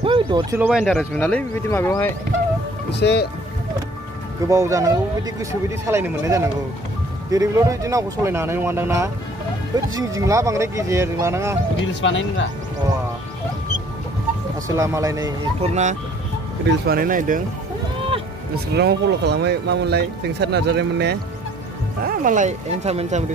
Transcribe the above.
दसेल'बा interest मोनालै बेबायदि माबायावहाय एसे गोबाव जानांगौ, बेबायदि गोसो बायदि सालायनो मोननाय जानांगौ। जेरैबोल'थ' बिदि नावखौ सालायनो हानाय नङादां ना? बे जिं जिं ला, बांद्राय गेजेरजों लानाङा। रिल्स बानायनो। अ आसोला मालायनाय एक्टरना रिल्स बानायनो नागिरदों। इन्सटाग्रामाव फल' खालामबाय मामोनलाय जोंसार नार्जारिमोन ने? मालाय हेनसाम हेनसाम।